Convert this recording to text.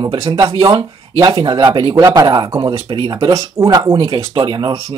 Presentación y al final de la película como despedida. Pero es una única historia, no es